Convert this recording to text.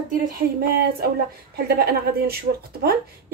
ديري الحيمات اولا بحال دابا أنا غادي نشوي القطبان.